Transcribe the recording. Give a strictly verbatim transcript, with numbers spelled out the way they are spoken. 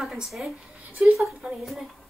I can say. It's really fucking funny, isn't it?